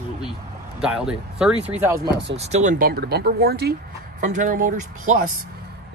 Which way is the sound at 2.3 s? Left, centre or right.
Right.